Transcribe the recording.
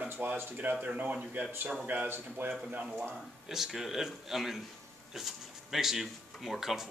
Wise to get out there knowing you've got several guys that can play up and down the line? It's good. I mean, it makes you more comfortable.